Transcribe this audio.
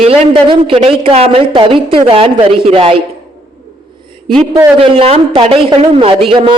இழந்ததும் கிடைக்காமல் தவித்துதான் வருகிறாய். இப்போதெல்லாம் தடைகளும் அதிகமாக.